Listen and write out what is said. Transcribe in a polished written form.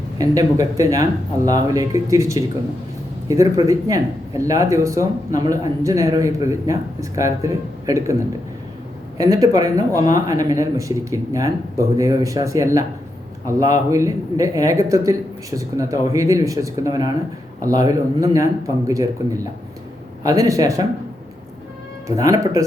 എന്റെ മുഖത്തെ ഞാൻ അള്ളാഹുവിലേക്ക് തിരിച്ചിരിക്കുന്നു. ഇതൊരു പ്രതിജ്ഞയാണ്. എല്ലാ ദിവസവും നമ്മൾ 5 നേരവും ഈ പ്രതിജ്ഞ നിസ്കാരത്തിൽ എടുക്കുന്നുണ്ട്. എന്നിട്ട് പറയുന്നു, ഒമാ അനമിനൽ മുശ്രിക്കീൻ, ഞാൻ ബഹുദൈവ വിശ്വാസിയല്ല, അള്ളാഹുവിന്റെ ഏകത്വത്തിൽ വിശ്വസിക്കുന്ന, തൗഹീദിൽ വിശ്വസിക്കുന്നവനാണ്, അള്ളാഹുവിൽ ഒന്നും ഞാൻ പങ്കു ചേർക്കുന്നില്ല. അതിനുശേഷം പ്രധാനപ്പെട്ട ഒരു